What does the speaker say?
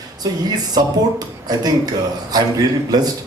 So ಈ support, I think I am really blessed.